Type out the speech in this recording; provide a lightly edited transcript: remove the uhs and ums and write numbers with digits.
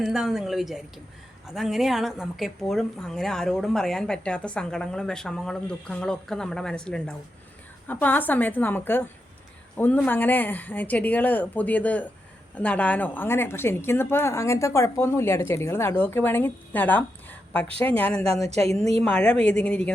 എന്താണെന്ന് നിങ്ങൾ വിചാരിക്കും. അതങ്ങനെയാണ്, നമുക്കെപ്പോഴും അങ്ങനെ ആരോടും പറയാൻ പറ്റാത്ത സങ്കടങ്ങളും വിഷമങ്ങളും ദുഃഖങ്ങളും ഒക്കെ നമ്മുടെ മനസ്സിലുണ്ടാവും. അപ്പോൾ ആ സമയത്ത് നമുക്ക് ഒന്നും അങ്ങനെ ചെടികൾ പുതിയത് നടാനോ അങ്ങനെ, പക്ഷേ എനിക്കിന്നിപ്പോൾ അങ്ങനത്തെ കുഴപ്പമൊന്നുമില്ല കേട്ടോ. ചെടികൾ നടുകയൊക്കെ വേണമെങ്കിൽ നടാം. പക്ഷേ ഞാൻ എന്താണെന്ന് വെച്ചാൽ ഇന്ന് ഈ മഴ പെയ്തിങ്ങനെ ഇരിക്കുന്ന.